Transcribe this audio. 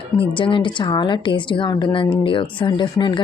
నిజంగా అంటే చాలా టేస్టీగా ఉంటుందండి. ఒకసారి డెఫినెట్గా.